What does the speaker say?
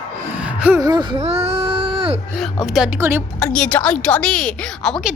আমি তাড়াতাড়ি করে পালিয়ে যাই, জানে আমাকে।